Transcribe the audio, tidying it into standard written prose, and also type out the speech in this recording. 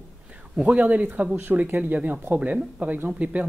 On regardait les travaux sur lesquels il y avait un problème, par exemple les pairs.